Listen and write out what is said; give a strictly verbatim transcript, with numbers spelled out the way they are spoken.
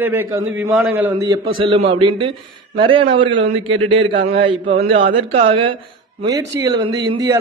அரேபியாவுக்கு வந்து விமானங்கள் வந்து எப்போ செல்லும் அப்படின்ட்டு நிறைய நபர்கள் வந்து கேட்டுகிட்டே இருக்காங்க. இப்போ வந்து அதற்காக முயற்சிகள் வந்து இந்திய.